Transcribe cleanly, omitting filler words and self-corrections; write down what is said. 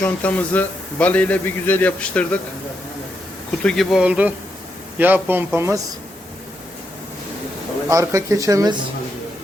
Contamızı bal ile bir güzel yapıştırdık. Kutu gibi oldu. Yağ pompamız. Arka keçemiz.